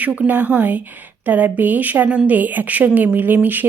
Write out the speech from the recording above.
না হয়, তারা বেশ আনন্দে একসঙ্গে মিলেমিশে।